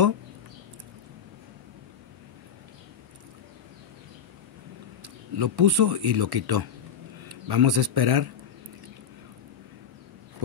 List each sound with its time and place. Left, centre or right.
5.0 s a man's voice: right